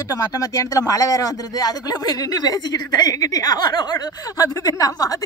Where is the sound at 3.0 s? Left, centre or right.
Left.